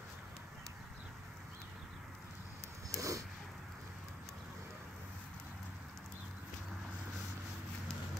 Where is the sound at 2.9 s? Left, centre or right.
Right.